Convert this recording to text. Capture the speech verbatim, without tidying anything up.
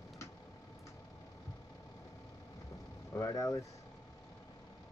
All right, Alice.